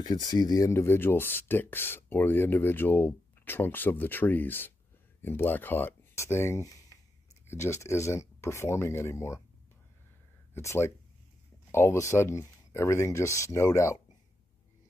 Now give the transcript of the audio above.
You could see the individual sticks or the individual trunks of the trees in Blackhot. This thing, it just isn't performing anymore. It's like all of a sudden, everything just snowed out.